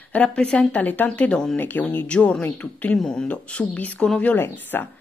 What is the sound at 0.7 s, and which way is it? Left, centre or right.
A woman's voice, left.